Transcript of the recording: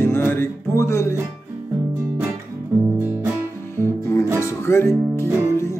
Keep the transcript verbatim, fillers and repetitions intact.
Динарик подали, мне сухарик кинули.